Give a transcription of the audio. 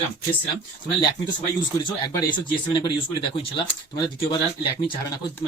Face serum. তোমরা ল্যাকমি তো সবাই ইউজ করেছো, একবার এসো GS7 একবার ইউজ করে দেখো, ইনশাল্লাহ তোমরা দ্বিতীয়বার আর ল্যাকমি চাবে না।